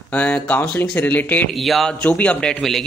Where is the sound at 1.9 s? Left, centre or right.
Centre.